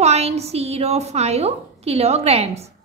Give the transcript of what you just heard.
0.05 kilograms.